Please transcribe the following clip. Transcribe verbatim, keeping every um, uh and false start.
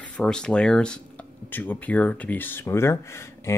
First layers do appear to be smoother.